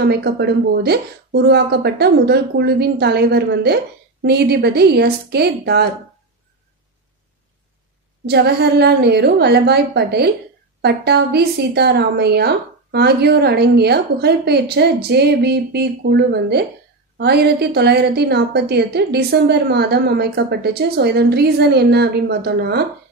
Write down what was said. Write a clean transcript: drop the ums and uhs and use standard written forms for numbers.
அமைக்கப்படும் போது உருவாக்கப்பட்ட முதல் குழுவின் தலைவர் வந்து நீதிபதி SK தார். ஜவஹர்லால் நேரு, வல்லபாய் பட்டேல், பட்டாபி சீதாராமையா ஆகியோர் அடங்கிய புகழ்பெற்ற JVP குழு வந்து 1948 டிசம்பர் மாதம் அமைக்கப்பட்டுச்சு. ஸோ இதன் ரீசன் என்ன அப்படின்னு பார்த்தோம்னா,